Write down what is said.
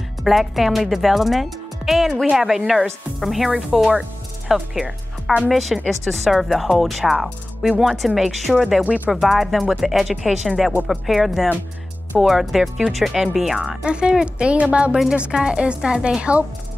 Black Family Development, and we have a nurse from Henry Ford Healthcare. Our mission is to serve the whole child. We want to make sure that we provide them with the education that will prepare them for their future and beyond. My favorite thing about Brenda Scott is that they help.